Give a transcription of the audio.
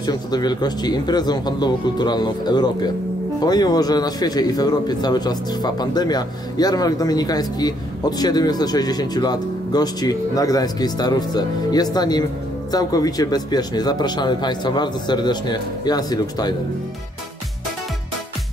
Co do wielkości imprezą handlowo-kulturalną w Europie. Pomimo że na świecie i w Europie cały czas trwa pandemia, jarmark dominikański od 760 lat gości na gdańskiej Starówce. Jest na nim całkowicie bezpiecznie. Zapraszamy Państwa bardzo serdecznie. Jan Siluksteiner.